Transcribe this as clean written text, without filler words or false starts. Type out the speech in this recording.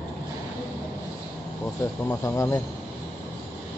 Proses pemasangan nih.